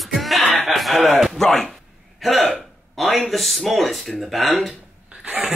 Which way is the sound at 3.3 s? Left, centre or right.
Centre.